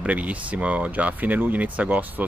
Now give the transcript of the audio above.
Brevissimo, già a fine luglio, inizio agosto.